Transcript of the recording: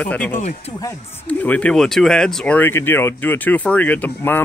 For people with two heads. People with two heads, or you could, you know, do a twofer. You get the mom.